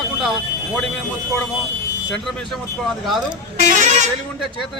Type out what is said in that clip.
కాకుండా మోడీ మీద మొత్తుకోవడము, సెంటర్ మీద మొత్తుకోవడం అది కాదు. తెలుగు ఉంటే చేతన.